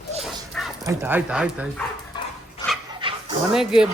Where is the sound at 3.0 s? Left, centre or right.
Centre.